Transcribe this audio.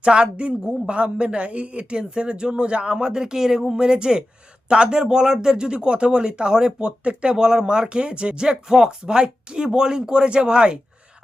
4 দিন ঘুম ভাঙবে না এই টেনশনের জন্য যে আমাদেরকে এরকম মেরেছে। তাদের বলারদের যদি কথা বলি তাহলে প্রত্যেকটা বলার মার খেয়েছে। জ্যাক ফক্স ভাই কি বোলিং করেছে ভাই।